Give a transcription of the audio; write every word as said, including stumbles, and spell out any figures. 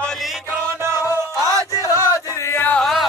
अली क्यों ना हो आज हाजिर।